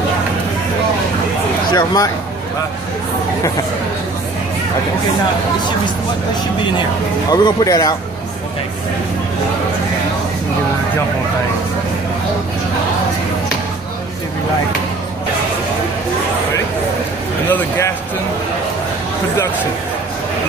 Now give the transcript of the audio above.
Chef Mike. Okay, now it should be what should be in here. Oh, we're gonna put that out. Okay. Get a little jump on things. Should be like. Ready? Another Gaston production.